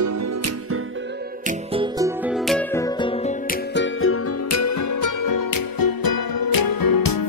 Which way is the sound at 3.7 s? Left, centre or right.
Left.